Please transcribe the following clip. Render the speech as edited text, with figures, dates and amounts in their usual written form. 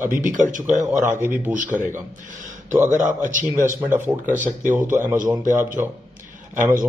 अभी भी कर चुका है और आगे भी बूस्ट करेगा। तो अगर आप अच्छी इन्वेस्टमेंट अफोर्ड कर सकते हो तो अमेज़न पे आप जाओ। अमेज़न।